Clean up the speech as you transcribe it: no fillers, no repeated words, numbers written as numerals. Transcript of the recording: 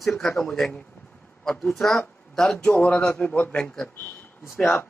खत्म हो जाएंगे। और दूसरा दर्द जो हो रहा था उसमें बहुत भयंकर, जिसमें आप।